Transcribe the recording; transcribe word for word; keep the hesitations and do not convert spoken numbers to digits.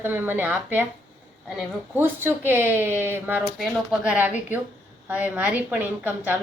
તમે મને આપ્યા અને હું ખુશ છું કે મારો પહેલો પગાર આવી ગયો. હવે મારી પણ ઇન્કમ ચાલુ.